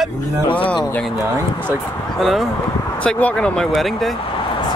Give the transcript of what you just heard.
Wow. It's like yin and yang. It's like, I know. It's like walking on my wedding day.